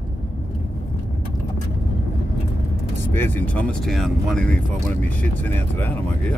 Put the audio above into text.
Spares in Thomastown wondering if I wanted my shit sent out today, and I'm like, yeah,